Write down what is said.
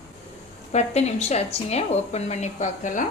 10 நிமிஷம் ஆச்சுங்க. ஓப்பன் பண்ணி பார்க்கலாம்.